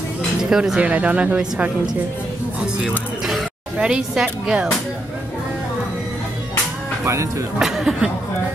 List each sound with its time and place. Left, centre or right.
0.4 s speech: centre
3.7 s speech: centre
7.1 s speech: right
7.5 s speech: centre